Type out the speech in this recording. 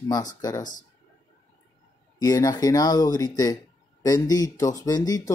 máscaras. Y enajenado grité: benditos, benditos.